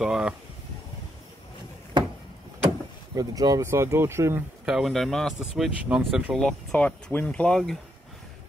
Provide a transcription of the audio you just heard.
With the driver's side door trim, power window master switch, non-central lock type twin plug.